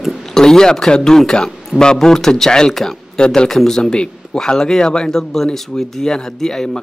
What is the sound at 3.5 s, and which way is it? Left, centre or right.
Speech, centre.